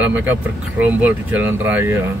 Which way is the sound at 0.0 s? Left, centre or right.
Centre.